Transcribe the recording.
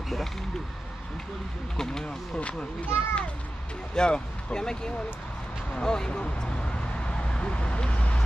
Come on, come on. Yo. You're making one. Oh, you go.